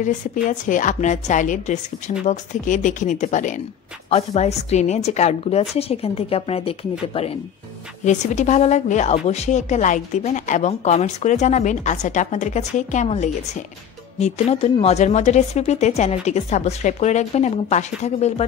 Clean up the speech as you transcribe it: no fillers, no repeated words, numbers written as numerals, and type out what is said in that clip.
Recipe আছে, আপনারা চাইলে ডিসক্রিপশন বক্স থেকে দেখে নিতে পারেন, অথবা স্ক্রিনে যে কার্ডগুলো আছে সেখান থেকে আপনারা দেখে নিতে পারেন। রেসিপিটি ভালো লাগলে অবশ্যই একটা লাইক দিবেন এবং কমেন্টস করে জানাবেন আচারটা আপনাদের কাছে কেমন লেগেছে। নিত্য নতুন মজার মজার রেসিপি পেতে চ্যানেলটিকে সাবস্ক্রাইব করে রাখবেন এবং পাশে থাকা বেল।